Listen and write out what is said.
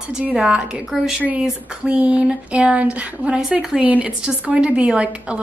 To do that, get groceries, clean, and when I say clean, it's just going to be like a